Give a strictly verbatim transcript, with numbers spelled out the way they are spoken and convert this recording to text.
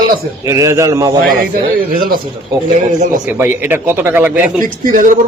আছে। রেজাল্ট মা বাবার আছে। রেজাল্ট আছে এটা। ওকে ওকে ভাই, এটা কত টাকা লাগবে একদম? ফিক্স তিন হাজার।